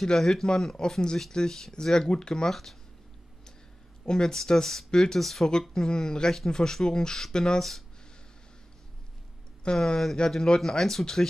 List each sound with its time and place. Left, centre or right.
0.0 s speech: centre
4.0 s speech: centre
5.2 s speech: centre
9.7 s speech: centre